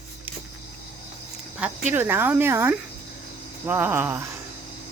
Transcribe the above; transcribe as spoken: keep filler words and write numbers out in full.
밖으로 나오면 와.